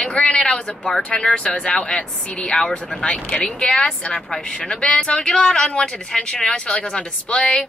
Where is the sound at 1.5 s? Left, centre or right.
Left.